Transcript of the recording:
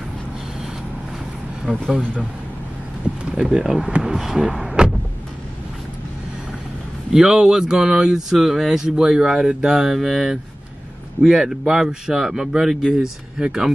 Oh, close though. That bit open. Oh shit. Yo, what's going on YouTube, man? It's your boy Ryder Don, man. We at the barbershop. My brother get his haircut. I'm